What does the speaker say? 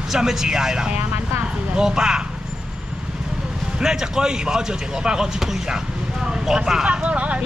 啥物食的啦？系啊，蛮大只的。 500。你食鲑鱼无？我招一500块一堆啦，500。